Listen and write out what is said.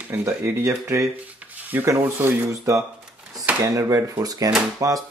In the ADF tray. You can also use the scanner bed for scanning passport.